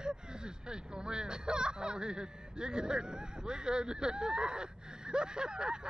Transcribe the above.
This is, hey, oh man, you're good. We're good.